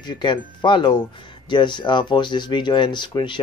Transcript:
If you can't follow, just post this video and screenshot.